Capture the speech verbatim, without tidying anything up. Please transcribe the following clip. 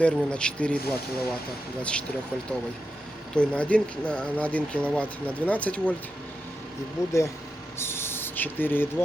На чотири і два кіловата двадцять чотири вольтовий. Той на один, на, на один кіловат на дванадцять вольт і буде чотири і два.